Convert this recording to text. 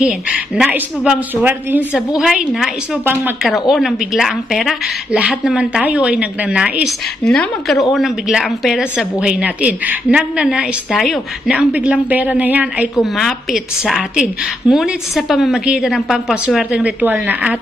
Nais mo bang swertihin sa buhay? Nais mo bang magkaroon ng biglaang pera? Lahat naman tayo ay nagnanais na magkaroon ng biglaang pera sa buhay natin. Nagnanais tayo na ang biglang pera na yan ay kumapit sa atin. Ngunit sa pamamagitan ng pangpaswerteng ritual na